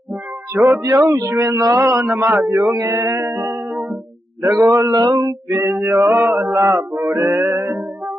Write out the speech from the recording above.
ချိုပြုံးရွှင်သောနှမပြိုငယ် တကိုယ်လုံးပင်ရောအလှပေါ်တယ်။